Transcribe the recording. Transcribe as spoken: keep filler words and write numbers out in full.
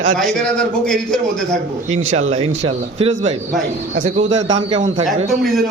ভাই বেড়াদার বুকের হৃদয়ের মধ্যে থাকবো। ইনশাল্লাহ ইনশাল্লাহ। ফিরোজ ভাই, ভাই। আচ্ছা, কবুতরের দাম কেমন থাকবে? একদম।